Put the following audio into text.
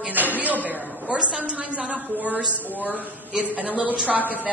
In a wheelbarrow, or sometimes on a horse, or in a little truck if